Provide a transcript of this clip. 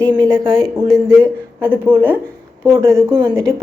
மிளகாய், உளுந்து அது போல் போடுறதுக்கும் வந்துட்டு.